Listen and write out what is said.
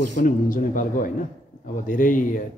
Coach पनि हुनुहुन्छ नेपालको, होइन? अब धेरै।